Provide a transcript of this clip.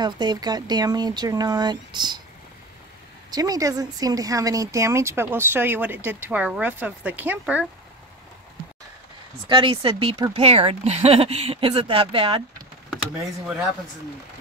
If they've got damage or not. Jimmy doesn't seem to have any damage, but we'll show you what it did to our roof of the camper. Scotty said, be prepared. Is it that bad? It's amazing what happens in